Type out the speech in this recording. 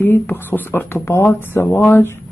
بخصوص ارتباط، زواج.